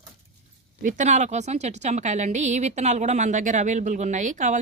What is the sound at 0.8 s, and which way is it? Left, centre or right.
A woman's voice, right.